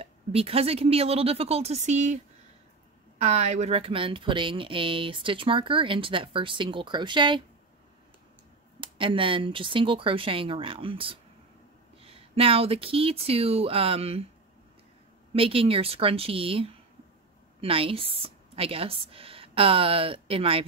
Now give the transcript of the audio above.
Because it can be a little difficult to see, I would recommend putting a stitch marker into that first single crochet and then just single crocheting around. Now, the key to making your scrunchie nice, I guess, in my